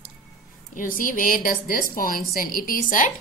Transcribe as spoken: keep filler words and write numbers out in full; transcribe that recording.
You see, where does this point stand? It is at